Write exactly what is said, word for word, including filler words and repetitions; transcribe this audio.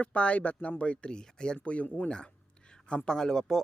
five at number three. Ayan po yung una. Ang pangalawa po.